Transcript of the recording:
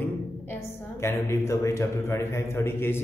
Yes, sir. Can you lift the weight up to 25-30 kg?